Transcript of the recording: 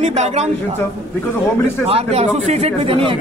Any background? Sir, because the Home Minister Are they associated with any?